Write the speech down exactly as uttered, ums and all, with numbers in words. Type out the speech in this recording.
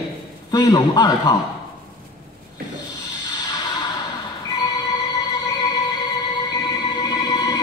飞龙二套。